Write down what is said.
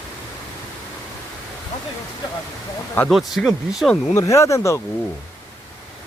가세요, 형 진짜 가세요. 형 혼자. 아, 너 지금 미션 오늘 해야 된다고.